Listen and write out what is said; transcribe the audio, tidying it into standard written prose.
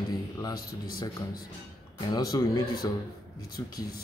The last to the seconds. And also we made use of the two keys.